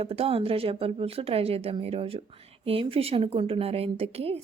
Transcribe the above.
చేపతో ఆంధ్ర చేపల పులుసు ట్రై చేద్దాం ఈరోజు. ఏం ఫిష్ అనుకుంటున్నారా ఇంతకీ?